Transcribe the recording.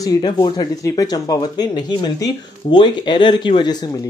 Seat है 433 पे चंपावत में नहीं मिलती, वो एक एरर की वजह से मिली।